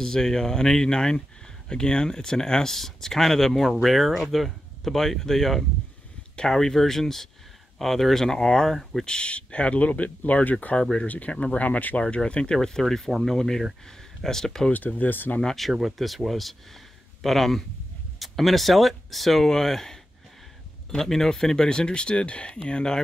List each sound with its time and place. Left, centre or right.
0.0 s speech: centre
9.0 s speech: centre
14.7 s speech: left
15.4 s speech: centre